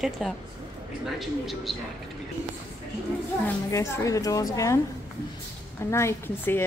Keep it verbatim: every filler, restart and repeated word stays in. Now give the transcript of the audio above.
Did that. Imagine what it was like to be And then we go through the doors again. And now you can see it.